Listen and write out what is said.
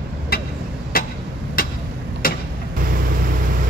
(no speech)